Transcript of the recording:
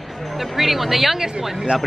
The pretty one, the youngest one.